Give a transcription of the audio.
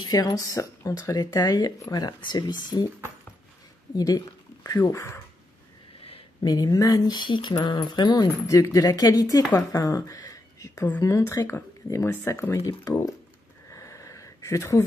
Différence entre les tailles, voilà, celui-ci, il est plus haut. Mais il est magnifique, vraiment de la qualité, quoi. Enfin, pour vous montrer, quoi. Regardez-moi ça, comment il est beau. Je le trouve.